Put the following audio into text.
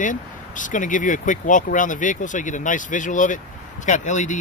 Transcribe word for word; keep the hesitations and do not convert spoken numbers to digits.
In. Just gonna give you a quick walk around the vehicle so you get a nice visual of it. It's got L E D.